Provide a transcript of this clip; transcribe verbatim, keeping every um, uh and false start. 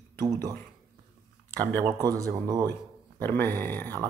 Tudor. Cambia qualcosa secondo voi? Per me alla